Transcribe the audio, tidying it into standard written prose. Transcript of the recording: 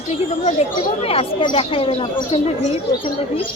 কি তোমরা দেখতে পাবে? আজকে দেখা যাবে না, প্রচণ্ড ভিড়, প্রচণ্ড ভিড়।